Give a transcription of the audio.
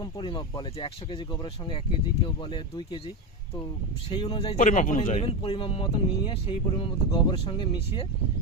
পরিমাপ বলে যে 100 কেজি গোবরের সঙ্গে 1 কেজি, কেউ বলে 2 কেজি। তো সেই অনুযায়ী পরিমাপ অনুযায়ী। নেবেন, পরিমাপ মতো নিয়ে সেই পরিমাপ মতো গোবরের সঙ্গে মিশিয়ে।